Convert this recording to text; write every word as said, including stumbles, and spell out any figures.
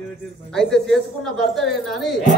అయితే చేసుకున్న భర్త ఏంటని.